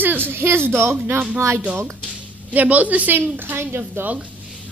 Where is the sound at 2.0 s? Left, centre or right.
Left.